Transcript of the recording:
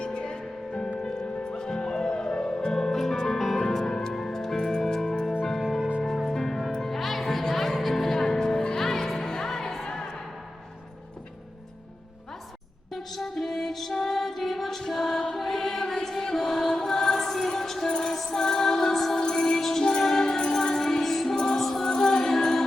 Щедрик, щедрівочка, прилетіла ластівочка, стала собі щедрувати господаря.